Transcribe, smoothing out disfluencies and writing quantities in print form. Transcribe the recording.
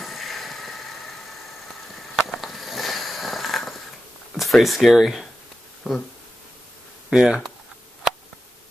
It's pretty scary. Yeah.